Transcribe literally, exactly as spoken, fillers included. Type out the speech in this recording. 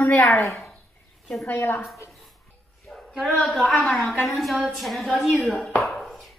这样的就可以了。叫这个搁案板上擀成小，切成小剂子。